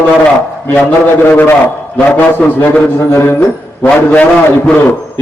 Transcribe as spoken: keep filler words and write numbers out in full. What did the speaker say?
ద్వారా మీ అందరి దగ్గర కూడా దరఖాస్తులు స్వీకరించడం జరిగింది. వాటి ద్వారా ఇప్పుడు.